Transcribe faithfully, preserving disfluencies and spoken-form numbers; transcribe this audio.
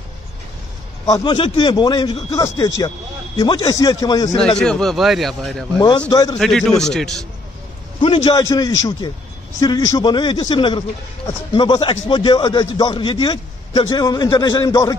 अत मज कहें बह वना यम कۭژاہ स्टेट چھِ یتھ، یِم چھِ أسی یٲتۍ کھٮ۪وان یہِ سرینگرٕ۔ واریاہ واریاہ۔ مان ژٕ دۄیہِ تٕرٛہ thirty two states. کُنہِ جایہِ چھُنہٕ اِشوٗ کینٛہہ، صرف اِشوٗ بنوو ییٚتہِ سرینگرس منٛز۔ مےٚ باسان ایٚکٕسپوٹ ڈاکٹر ییٚتی یٲتۍ، تیٚلہِ چھِ یِم اِنٹرنیشنل یِم ڈاکٹر۔